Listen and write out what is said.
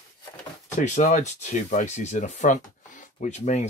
Two sides, two bases and a front, which means